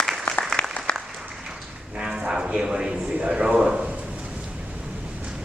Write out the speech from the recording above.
นางสาวเกวรินทร์เสือโรจน์